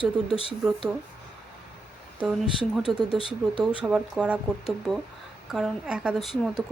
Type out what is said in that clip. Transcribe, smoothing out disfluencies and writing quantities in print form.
চতুর্দশী ব্রত। তো নৃসিংহ চতুর্দশী ব্রতও সবার করা কর্তব্য, কারণ একাদশীর মতো।